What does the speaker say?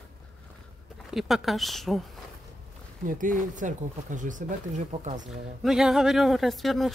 И покажу. Ні, ти церкву покажи, себе ти вже показувала. Ну, я говорю, разверну.